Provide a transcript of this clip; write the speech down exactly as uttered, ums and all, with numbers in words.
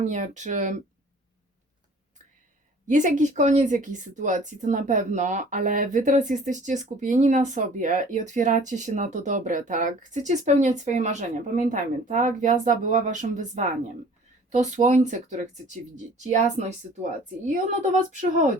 Mieczy. Jest jakiś koniec jakiejś sytuacji, to na pewno, ale wy teraz jesteście skupieni na sobie i otwieracie się na to dobre, tak? Chcecie spełniać swoje marzenia. Pamiętajmy, ta gwiazda była waszym wyzwaniem. To słońce, które chcecie widzieć, jasność sytuacji i ono do was przychodzi.